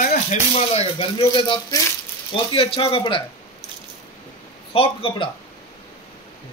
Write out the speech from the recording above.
आएगा, हैवी माल आएगा, गर्मियों के हिसाब से बहुत ही अच्छा कपड़ा है, सॉफ्ट कपड़ा।